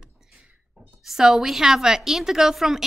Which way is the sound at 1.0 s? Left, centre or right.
Centre.